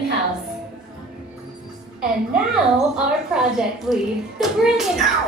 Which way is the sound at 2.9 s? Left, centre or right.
Centre.